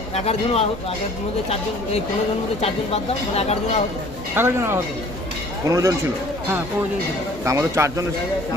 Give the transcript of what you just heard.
11 জন আহত, 11 মধ্যে চারজন, এই 15 জনের মধ্যে চারজন বাদ দাও, মানে 11 জন আহত। 11 জন আহত। 15 জন ছিল? হ্যাঁ, 15 জন ছিল। তা আমাদের চারজন।